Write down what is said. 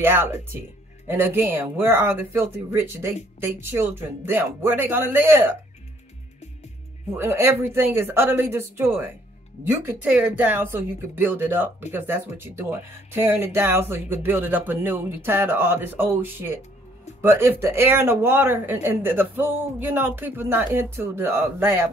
Reality. And again, where are the filthy rich? They children, them. Where are they going to live? Everything is utterly destroyed. You could tear it down so you could build it up, because that's what you're doing. Tearing it down so you could build it up anew. You're tired of all this old shit. But if the air and the water and the food, you know, people not into the lab.